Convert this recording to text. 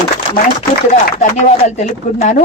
మనస్ఫూర్తిగా ధన్యవాదాలు తెలుపుకుంటున్నాను.